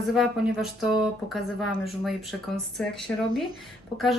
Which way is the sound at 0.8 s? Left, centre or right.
Centre.